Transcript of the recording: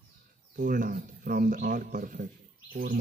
Purnat, from the all perfect.